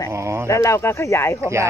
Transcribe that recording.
อ๋อ แล้วเราก็ขยายของเรา